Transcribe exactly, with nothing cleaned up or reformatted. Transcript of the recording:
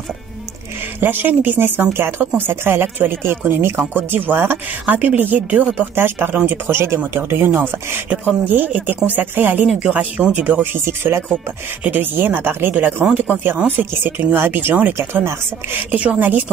La chaîne Business vingt-quatre, consacrée à l'actualité économique en Côte d'Ivoire, a publié deux reportages parlant du projet des moteurs de Yonov. Le premier était consacré à l'inauguration du bureau physique Sola Group. Le deuxième a parlé de la grande conférence qui s'est tenue à Abidjan le quatre mars. Les journalistes